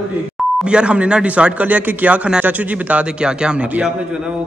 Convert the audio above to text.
अब यार हमने ना डिसाइड कर लिया कि क्या खाना है। चाचू जी बता दे क्या क्या हमने किया। आपने जो है ना वो।